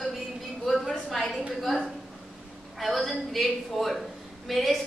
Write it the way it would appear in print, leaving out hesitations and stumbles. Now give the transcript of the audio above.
We both were smiling because I was in grade 4. मेरे।